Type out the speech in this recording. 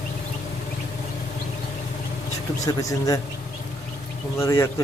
Çıkım sepetinde bunları yaklaşık.